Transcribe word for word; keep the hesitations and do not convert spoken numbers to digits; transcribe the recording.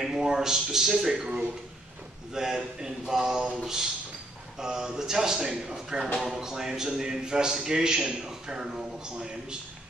More specific group that involves uh, the testing of paranormal claims and the investigation of paranormal claims.